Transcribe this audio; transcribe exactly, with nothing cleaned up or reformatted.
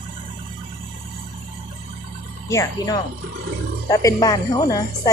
เนี่ยพี่น้อง ถ้าเป็นบ้านเฮานะใส่